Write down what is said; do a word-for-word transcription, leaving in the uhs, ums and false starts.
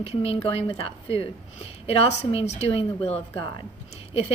Can mean going without food. It also means doing the will of God. If